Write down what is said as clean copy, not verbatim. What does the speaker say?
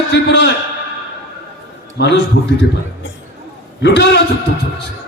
ত্রিপুরায় মানুষ ভোট দিতে পারে না, লুটের রাজত্ব চলছে।